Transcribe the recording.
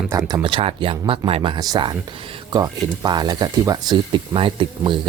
ำทางธรรมชาติอย่างมากมายมหาศาล ก็เห็นปลาแล้วก็ที่ว่าซื้อติดไม้ติดมือ